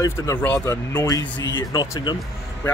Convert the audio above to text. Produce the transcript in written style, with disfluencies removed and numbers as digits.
Arrived in the rather noisy Nottingham. We